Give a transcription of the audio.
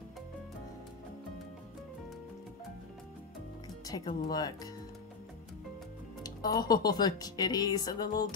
Take a look. Oh, the kitties and the little